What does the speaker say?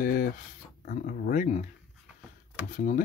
And a ring. Nothing on